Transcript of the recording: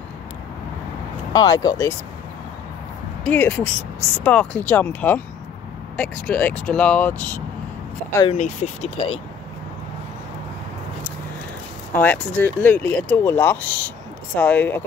I got this beautiful sparkly jumper, extra, extra large, for only 50p. I absolutely adore Lush, so I got